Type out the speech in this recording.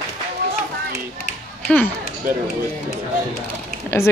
Better wood for the. Is it